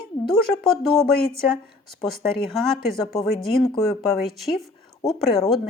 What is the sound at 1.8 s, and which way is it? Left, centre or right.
Speech, centre.